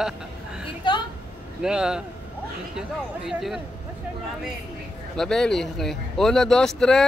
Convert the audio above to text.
Ito? Na. Picture. Picture. Mabeli. Okay. Uno, dos, tres.